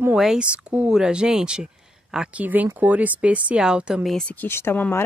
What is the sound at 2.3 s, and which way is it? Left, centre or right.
Speech, right.